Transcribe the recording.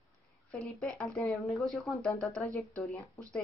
Felipe, al tener un negocio con tanta trayectoria, ¿usted